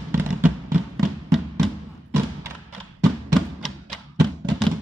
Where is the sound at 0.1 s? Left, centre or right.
Centre.